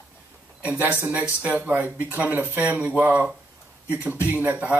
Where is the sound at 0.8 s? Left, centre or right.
Right.